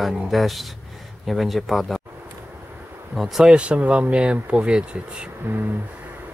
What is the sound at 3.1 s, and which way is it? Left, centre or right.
Speech, centre.